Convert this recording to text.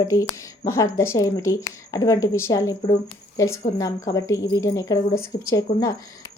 మహర్దశ ఏమిటి, అటువంటి విషయాలను ఇప్పుడు తెలుసుకుందాం. కాబట్టి ఈ వీడియోని ఎక్కడ కూడా స్కిప్ చేయకుండా.